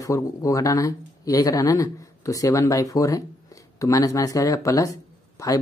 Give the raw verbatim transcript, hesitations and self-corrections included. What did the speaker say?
Four को घटाना है, यही घटाना है ना, तो seven by four है, तो माइनस माइनस क्या हो जाएगा प्लस फाइव।